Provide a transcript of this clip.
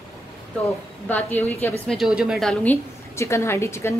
तो बात ये हुई कि अब इसमें जो जो मैं डालूंगी चिकन, हांडी चिकन।